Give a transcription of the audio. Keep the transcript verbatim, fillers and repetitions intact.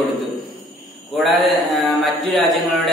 കൊടുത്തു. കൂടാതെ മറ്റു രാജ്യങ്ങളുടെ.